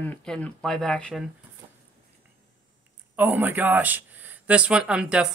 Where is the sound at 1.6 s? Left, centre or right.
Centre.